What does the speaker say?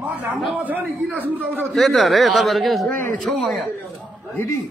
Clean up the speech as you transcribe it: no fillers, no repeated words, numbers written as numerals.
त्यही त अरे, तपाईँहरू किन छेउमा यहाँ।